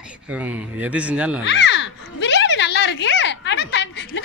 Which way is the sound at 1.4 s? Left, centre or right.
Left.